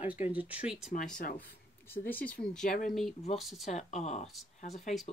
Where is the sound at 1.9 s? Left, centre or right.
Centre.